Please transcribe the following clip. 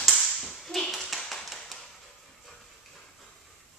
Come here.